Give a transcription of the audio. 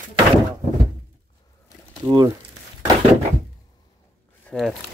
하나, 둘, 셋.